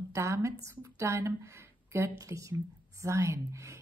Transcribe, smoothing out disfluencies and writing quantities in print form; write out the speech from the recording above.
Damit zu deinem göttlichen Sein.